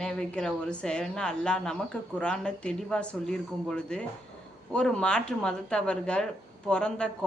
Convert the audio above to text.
வைக்கிற ஒரு செயல்னு அல்லாஹ் நமக்கு குரான்ல தெளிவாக சொல்லியிருக்கும் பொழுது, ஒரு மாற்று மதத்தவர்கள் பிறந்த.